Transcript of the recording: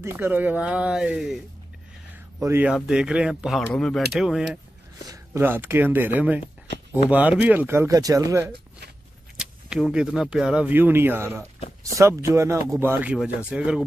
करोगे भाई। और ये आप देख रहे हैं पहाड़ों में बैठे हुए हैं रात के अंधेरे में, गुबार भी हल्का हल्का चल रहा है क्योंकि इतना प्यारा व्यू नहीं आ रहा, सब जो है ना गुबार की वजह से। अगर।